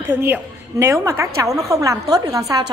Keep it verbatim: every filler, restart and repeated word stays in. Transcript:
Thương hiệu. Nếu mà các cháu nó không làm tốt thì làm sao?